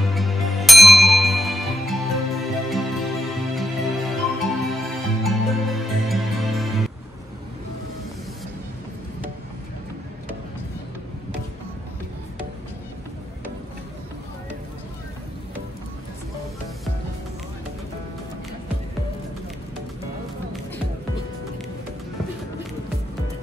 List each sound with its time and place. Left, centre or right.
0.1 s music: centre